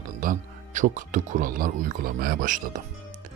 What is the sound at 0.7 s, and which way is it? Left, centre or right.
Speech, right.